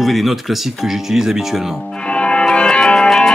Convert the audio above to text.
Les notes classiques que j'utilise habituellement.